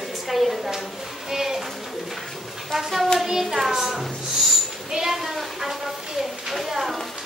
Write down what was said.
Eskaileretara. Pasau horri eta beran argazkien, hori da.